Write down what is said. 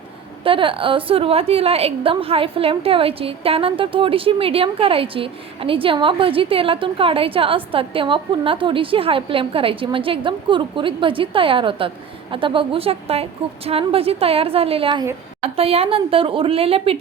तर सुरुवातीला एकदम हाय फ्लेम ठेवायची, त्यानंतर थोडीशी मीडियम करायची आणि जेव्हा भजी तेलातून काढायच्या असतात तेव्हा पुन्हा थोडीशी हाय फ्लेम करायची, म्हणजे एकदम कुरकुरीत भजी तयार होतात. आता बघू शकताय, खूप छान भजी तयार झालेले आहेत. आता यानंतर उरलेल्या पिठात.